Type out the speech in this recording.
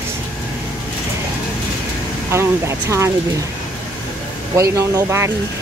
I don't got time to be waiting on nobody.